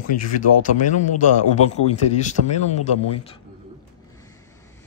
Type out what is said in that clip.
Individual também não muda, o banco inteiriço também não muda muito.